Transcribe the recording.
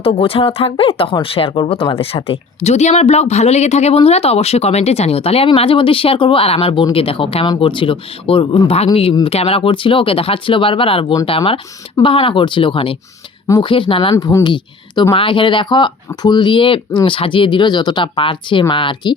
তো গোছানো থাকবে তখন শেয়ার করব তোমাদের সাথে। যদি আমার ব্লগ ভালো লেগে থাকে বন্ধুরা, তো অবশ্যই কমেন্টে জানিও, তাহলে আমি মাঝে মধ্যে শেয়ার করবো। আর আমার বোনকে দেখো কেমন করছিল, ওর ভাগ্নি ক্যামেরা করছিল, ওকে দেখাচ্ছিল বারবার, আর বোনটা আমার বাহানা করছিল ওখানে মুখের নানান ভঙ্গি। তো মা এখানে দেখো ফুল দিয়ে সাজিয়ে দিল যতটা পারছে মা আর কি।